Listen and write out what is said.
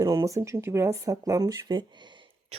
Olmasın çünkü biraz saklanmış ve